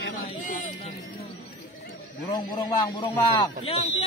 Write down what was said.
Burung, burung bang, burung bang.